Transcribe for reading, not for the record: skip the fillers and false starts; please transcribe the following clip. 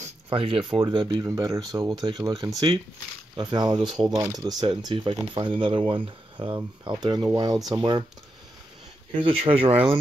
If I could get 40, that'd be even better. So we'll take a look and see. If not, I'll just hold on to the set and see if I can find another one out there in the wild somewhere. Here's a Treasure Island.